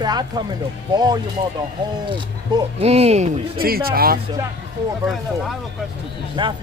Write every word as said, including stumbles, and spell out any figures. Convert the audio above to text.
I come in the volume of the whole book. Mm, teach, Matthew chapter four, verse four. I have a question. Matthew.